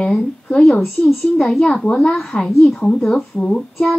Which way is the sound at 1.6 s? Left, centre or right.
Left.